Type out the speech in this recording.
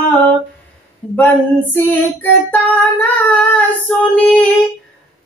बंसी के ताना सुनी।